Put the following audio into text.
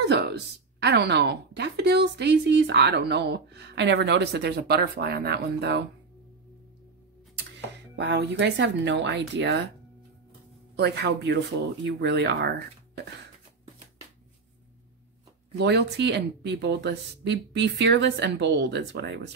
Those? I don't know. Daffodils, daisies? I don't know. I never noticed that there's a butterfly on that one though. Wow, you guys have no idea like how beautiful you really are. Loyalty and be boldless, be fearless and bold is what I was